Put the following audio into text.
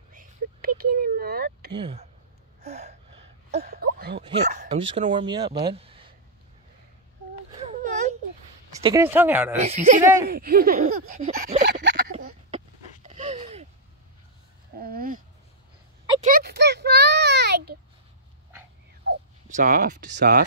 You're picking him up? Yeah. Oh, hey, I'm just going to warm you up, bud. He's sticking his tongue out at us. You see that? I touched the frog! Soft, soft.